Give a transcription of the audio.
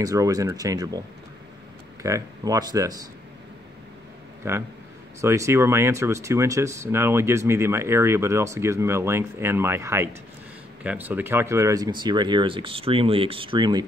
Things are always interchangeable. Okay, watch this. Okay, so you see where my answer was 2 inches. It not only gives me my area, but it also gives me my length and my height. Okay, so the calculator, as you can see right here, is extremely, extremely